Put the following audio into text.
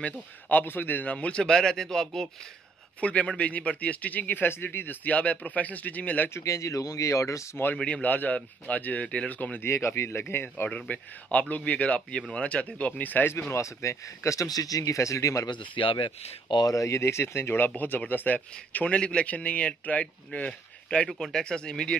में तो आप उस वक्त दे देना। मुल्क से बाहर रहते हैं तो आपको फुल पेमेंट भेजनी पड़ती है। स्टिचिंग की फैसिलिटी दस्तियाब है, प्रोफेशनल स्टिचिंग में लग चुके हैं जी लोगों के order, small medium large आज टेलर्स को हमने दिए, काफ़ी लगे हैं ऑर्डर पे। आप लोग भी अगर आप ये बनवाना चाहते हैं तो अपनी साइज़ भी बनवा सकते हैं। कस्टम स्टिचिंग की फैसिलिटी हमारे पास दस्तियाब है। और ये देख सकते हैं जोड़ा बहुत ज़बरदस्त है, छोड़ने वाली कलेक्शन नहीं है। Try to contact us immediate.